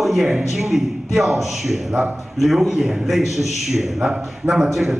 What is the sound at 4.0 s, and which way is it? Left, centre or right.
Speech, centre.